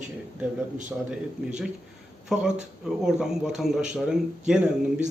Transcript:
Ki devlet müsaade etmeyecek. Fakat oradan vatandaşların genelinin biz